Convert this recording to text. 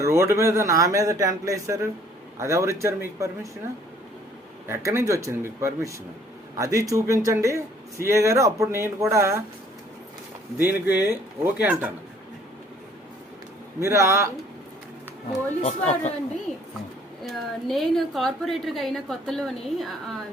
Road మీద నా మీద టెంట్లు వేశారు, అది ఎవరు ఇచ్చారు మీకు పర్మిషన్? ఎక్కడి నుంచి వచ్చింది మీకు పర్మిషన్? అది చూపించండి సిఏ గారు, అప్పుడు నేను కూడా దీనికి ఓకే అంటాను. మీరు పోలీస్ వారు అండి, నేను కార్పొరేటర్గా అయిన కొత్తలోని.